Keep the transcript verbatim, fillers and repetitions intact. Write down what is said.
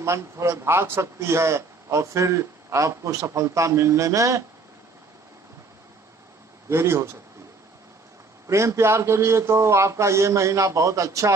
मन थोड़े भाग सकती है और फिर आपको सफलता मिलने में देरी हो सकती है। प्रेम प्यार के लिए तो आपका ये महीना बहुत अच्छा।